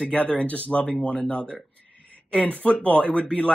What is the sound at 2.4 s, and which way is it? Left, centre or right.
Speech, left.